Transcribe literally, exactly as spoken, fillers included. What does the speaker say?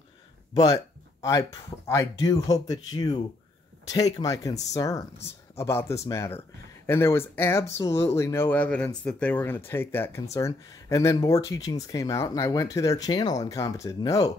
But I, I do hope that you take my concerns about this matter. And there was absolutely no evidence that they were gonna take that concern. And then more teachings came out, and I went to their channel and commented, no.